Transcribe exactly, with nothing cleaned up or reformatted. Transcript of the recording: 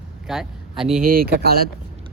काय आणि हे एका काळात.